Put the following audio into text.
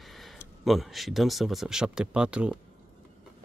Bun, și dăm să învățăm. 7, 4.